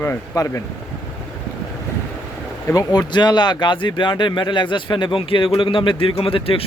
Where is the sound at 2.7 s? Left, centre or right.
Left.